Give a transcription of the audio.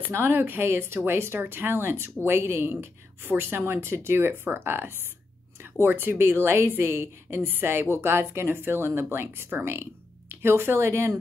What's not okay is to waste our talents waiting for someone to do it for us, or to be lazy and say, well, God's going to fill in the blanks for me. He'll fill it in.